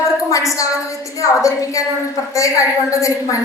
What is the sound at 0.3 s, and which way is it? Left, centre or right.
A woman's voice, left.